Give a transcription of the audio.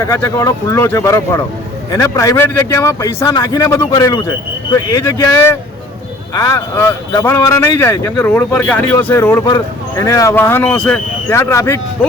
ચકાચકવાળો ખુલ્લો છે, બરફવાળો, એને પ્રાઇવેટ જગ્યામાં પૈસા નાખીને બધું કરેલું છે. તો એ જગ્યાએ આ દબાણવાળા નહીં જાય, કેમ કે રોડ પર ગાડીઓ હશે, રોડ પર એને વાહનો હશે, ત્યાં ટ્રાફિક બહુ.